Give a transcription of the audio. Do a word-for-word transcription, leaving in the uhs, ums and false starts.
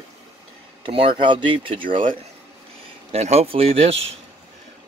To mark how deep to drill it. And hopefully this